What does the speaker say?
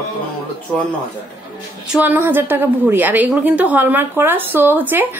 মূল্য 54,000 টাকা। 54,000 টাকা ভরি। আর এগুলো কিন্তু হলমার্ক করা, সো হচ্ছে।